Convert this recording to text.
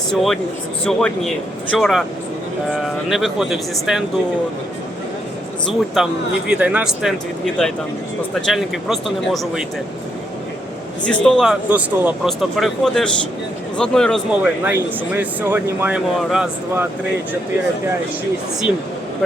Сьогодні, вчора не виходив зі стенду. Звуть там, відвідай наш стенд, відвідай там постачальників, просто не можу вийти. Зі стола до стола просто переходиш з одної розмови на іншу. Ми сьогодні маємо раз, два, три, чотири, п'ять, шість, сім.